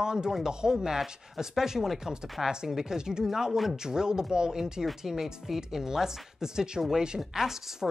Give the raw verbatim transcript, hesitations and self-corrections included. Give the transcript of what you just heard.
On during the whole match, especially when it comes to passing, because you do not want to drill the ball into your teammates' feet unless the situation asks for.